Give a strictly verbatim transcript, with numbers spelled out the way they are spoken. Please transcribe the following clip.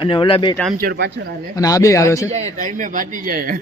અને ઓલા બે ટામચોર પાછળ હાલે. અને આ બે આવે છે. ટાઈમે ભાતી જાય.